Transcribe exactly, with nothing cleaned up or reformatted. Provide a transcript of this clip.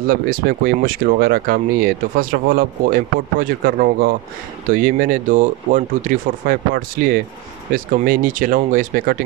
मतलब इसमें कोई मुश्किल वगैरह काम नहीं है। तो first of all आपको इंपोर्ट प्रोजेक्ट करना होगा। तो ये मैंने दो one two three four five parts लिए, इसको मैं नीचे लाऊंगा, इसमें कटिंग।